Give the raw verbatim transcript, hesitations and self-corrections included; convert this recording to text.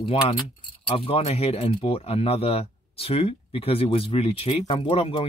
One, I've gone ahead and bought another two because it was really cheap. And what I'm going